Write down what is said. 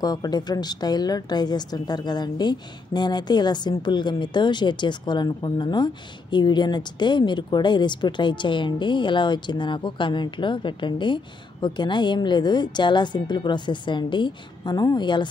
ఒక డిఫరెంట్ స్టైల్లో ట్రై చేస్తుంటారు కదండి. నేనైతే ఇలా సింపుల్గా మీతో షేర్ చేసుకోవాలనుకుంటున్నాను. ఈ వీడియో నచ్చితే మీరు కూడా ఈ రెసిపీ ట్రై చేయండి. ఎలా వచ్చిందో నాకు కామెంట్లో పెట్టండి, ఓకేనా? ఏం లేదు, చాలా సింపుల్ ప్రాసెస్ అండి. మనం ఎలా